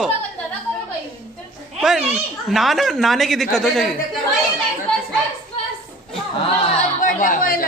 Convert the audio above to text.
पर नाना नाने की दिक्कत हो जाएगी।